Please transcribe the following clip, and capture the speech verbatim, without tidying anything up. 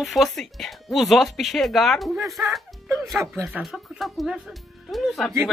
Fosse os hóspedes chegaram. Conversar, tu não sabe conversar, só, só conversa. Tu não sabe.